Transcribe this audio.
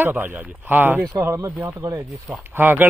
आ जा जी। हाँ। क्योंकि इसका हड़ में ब्यांत गड़े है जी इसका। हाँ।